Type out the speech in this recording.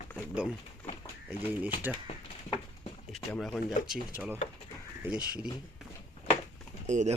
একদম। এই যে নিচটা আমরা এখন যাচ্ছি, চলো। এই যে সিঁড়ি, এই দেখো।